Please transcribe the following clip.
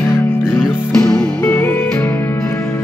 Be a fool.